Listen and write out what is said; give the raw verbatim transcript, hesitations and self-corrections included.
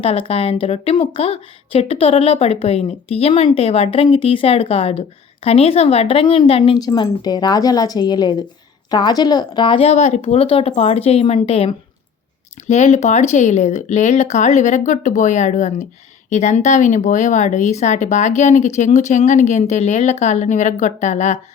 తలకాయంత రొట్టె ముక్క చెట్టు తొర్రలో పడిపోయింది. తీయమంటే వడ్రంగి తీశాడు కాదు. కనీసం వడ్రంగిని దండించమంటే రాజు అలా చెయ్యలేదు. రాజుల రాజావారి పూలతోట పాడు చేయమంటే లేళ్ళు పాడు చేయలేదు. లేళ్ల కాళ్ళు విరగ్గొట్టు బోయాడు అంది. ఇదంతా విని బోయవాడు, ఈసాటి భాగ్యానికి చెంగు చెంగని గెంతే లేళ్ల కాళ్ళని విరగ్గొట్టాలా?